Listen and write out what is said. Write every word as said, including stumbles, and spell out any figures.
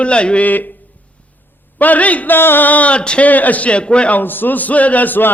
လပ်၍ ပရိသတ်ထဲအရှက်ကွဲအောင် စွပ်စွဲရစွာ။